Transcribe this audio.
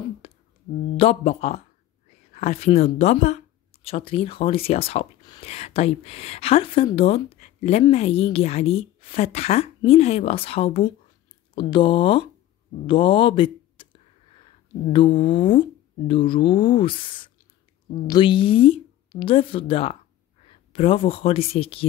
ضبع. عارفين الضبع؟ شاطرين خالص يا أصحابي. طيب حرف الضاد لما هيجي عليه فتحة مين هيبقى أصحابه؟ ضا ضابط، دو دروس، ضي ضفدع. برافو خالص يا.